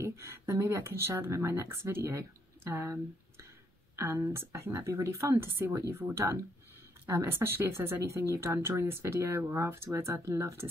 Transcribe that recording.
Then maybe I can share them in my next video. And I think that'd be really fun to see what you've all done, especially if there's anything you've done during this video or afterwards. I'd love to